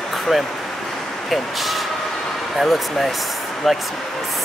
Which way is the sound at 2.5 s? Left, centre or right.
Centre.